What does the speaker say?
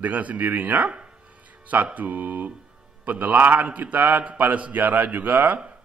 Dengan sendirinya, satu penelahan kita kepada sejarah juga.